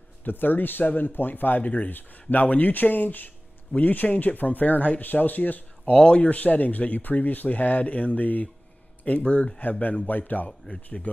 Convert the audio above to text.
To 37.5 degrees. Now, when you change it from Fahrenheit to Celsius, all your settings that you previously had in the Inkbird have been wiped out.